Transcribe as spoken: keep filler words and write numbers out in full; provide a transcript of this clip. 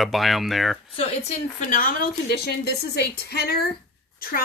Biome there. So it's in phenomenal condition. This is a tenor.